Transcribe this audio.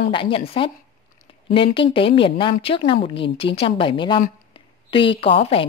Ông đã nhận xét, nền kinh tế miền Nam trước năm 1975 tuy có vẻ.